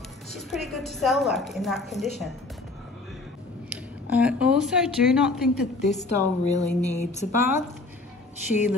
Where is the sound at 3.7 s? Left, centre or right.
Centre.